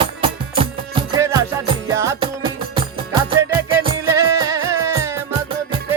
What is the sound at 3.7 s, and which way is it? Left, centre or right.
Music, centre.